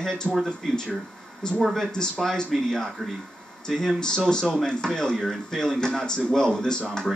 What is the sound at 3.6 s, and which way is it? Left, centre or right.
Speech, centre.